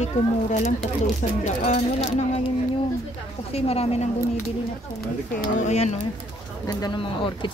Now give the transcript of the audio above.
Kumura lang, tatlo 100. Wala na ngayon yun. Kasi marami nang bumibili na Chinese eh. Oh, ayan oh. Ganda ng mga orchids.